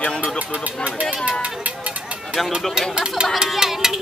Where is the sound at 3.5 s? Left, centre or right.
Centre.